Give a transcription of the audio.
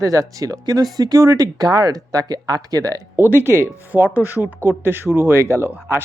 যাচ্ছিল, কিন্তু security guard তাকে আটকে দেয়। ওদিকে ফটোশুট করতে শুরু হয়ে গেল আর।